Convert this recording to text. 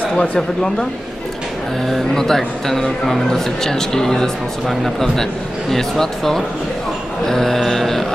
Sytuacja wygląda? No tak, ten rok mamy dosyć ciężki i ze sponsorami naprawdę nie jest łatwo.